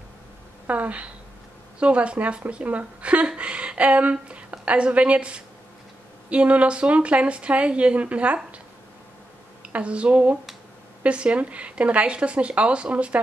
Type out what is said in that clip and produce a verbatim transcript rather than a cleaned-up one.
Ah, sowas nervt mich immer. ähm, also wenn jetzt ihr nur noch so ein kleines Teil hier hinten habt, also so ein bisschen, dann reicht das nicht aus, um es da